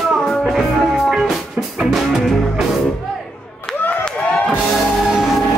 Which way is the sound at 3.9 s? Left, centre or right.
Centre.